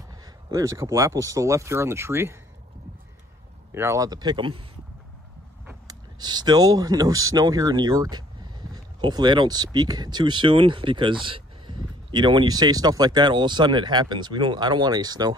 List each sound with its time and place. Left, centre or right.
0.5 s speech: centre
3.7 s speech: centre
5.7 s speech: centre